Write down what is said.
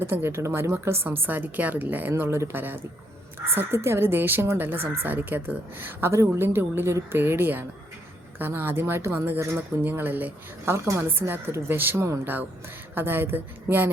കേട്ടിട്ടുണ്ട് മരുമക്കൾ സംസാരിക്കാറില്ല എന്നുള്ളൊരു പരാതി. സത്യത്തിൽ അവർ ദേഷ്യം കൊണ്ടല്ല സംസാരിക്കാത്തത്, അവർ ഉള്ളിന്റെ ഉള്ളിലൊരു പേടിയാണ്. കാരണം ആദ്യമായിട്ട് വന്നു കയറുന്ന കുഞ്ഞുങ്ങളല്ലേ, അവർക്ക് മനസ്സിനകത്തൊരു വിഷമമുണ്ടാകും. അതായത് ഞാൻ.